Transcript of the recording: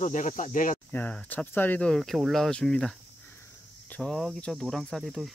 내가. 야, 찹쌀이도 이렇게 올라와 줍니다. 저기 저 노랑쌀이도.